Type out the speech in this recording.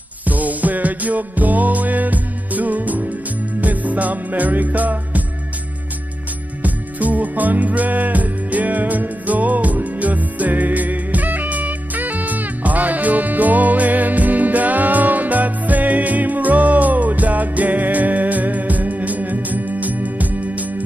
So where you going to, Miss America? 200 years old, you say. Are you going down that same road again?